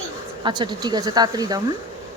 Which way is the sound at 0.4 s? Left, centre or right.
Centre.